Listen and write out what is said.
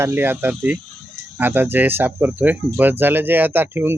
चालली आता ती. आता जय साफ करतोय. बस झालं जय, आता ठेवून.